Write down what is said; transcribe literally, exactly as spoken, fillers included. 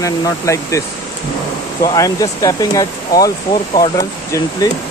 And not like this. So I am just tapping at all four corners gently.